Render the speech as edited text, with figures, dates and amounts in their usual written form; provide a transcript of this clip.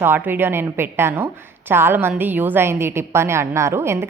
Short video నేను పెట్టాను. చాలామంది యూజ్ అయింది ఈ టిప్ అని అన్నారు. ఎందుకంటే